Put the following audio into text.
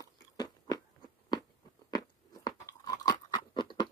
(no speech)